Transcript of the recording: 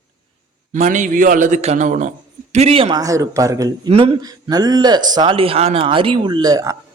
மனைவியோ அல்லது கணவனோ பிரியமாக இருப்பார்கள். இன்னும் நல்ல சாலிஹான அறிவுள்ள